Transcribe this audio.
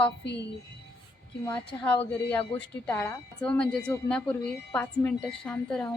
Coffee किंवा चहा वगैरे या गोष्टी टाळा. पाचवं म्हणजे झोपण्यापूर्वी 5 मिनटं शांत राहून.